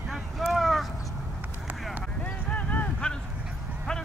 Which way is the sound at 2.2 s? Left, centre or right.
Centre.